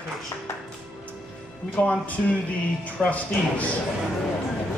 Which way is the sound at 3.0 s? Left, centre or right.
Left.